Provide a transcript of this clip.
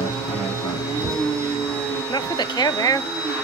Not for the Care Bear.